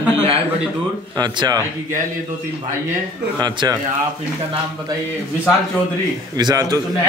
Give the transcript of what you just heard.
आए बड़ी दूर। अच्छा। भाई की गैल, ये दो तीन भाई हैं। अच्छा। आप इनका नाम बताइए। विशाल चौधरी। विशाल चौधरी।